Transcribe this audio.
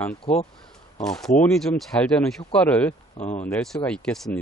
않고 보온이 좀 잘 되는 효과를 낼 수가 있겠습니다.